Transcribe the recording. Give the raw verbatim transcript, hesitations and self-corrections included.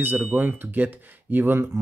These are going to get even